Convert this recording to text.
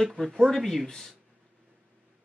Click Report Abuse.